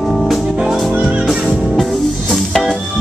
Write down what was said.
You know I got.